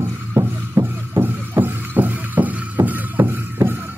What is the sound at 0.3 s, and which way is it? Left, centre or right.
Music, right.